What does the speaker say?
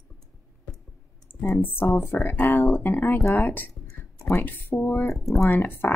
And solve for L, and I got 0.415.